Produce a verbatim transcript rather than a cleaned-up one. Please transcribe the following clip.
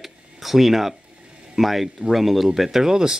Clean up my room a little bit. There's all this